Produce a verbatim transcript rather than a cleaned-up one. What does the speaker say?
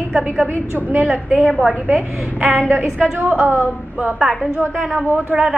कभी कभी चुभने लगते हैं बॉडी पे। एंड इसका जो पैटर्न जो होता है ना वो थोड़ा।